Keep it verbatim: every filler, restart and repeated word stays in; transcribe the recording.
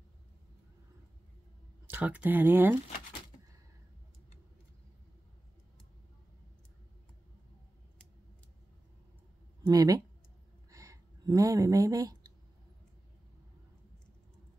Tuck that in. Maybe. Maybe, maybe.